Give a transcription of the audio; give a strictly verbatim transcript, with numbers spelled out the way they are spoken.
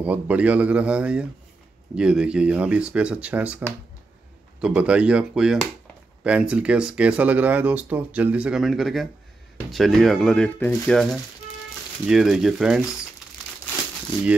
बहुत बढ़िया लग रहा है ये। ये देखिए यहाँ भी स्पेस अच्छा है इसका। तो बताइए आपको यह पेंसिल केस कैसा लग रहा है दोस्तों, जल्दी से कमेंट करके। चलिए अगला देखते हैं क्या है। ये देखिए फ्रेंड्स, ये।